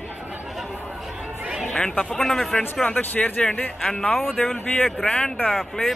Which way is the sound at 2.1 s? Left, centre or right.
Centre.